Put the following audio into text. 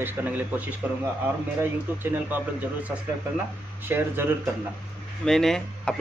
पेश करने के लिए कोशिश करूँगा। और मेरा यूट्यूब चैनल को आप लोग ज़रूर सब्सक्राइब करना, शेयर ज़रूर करना। मैंने आप